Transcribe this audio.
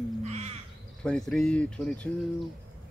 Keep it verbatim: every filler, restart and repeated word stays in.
twenty-three, twenty-two.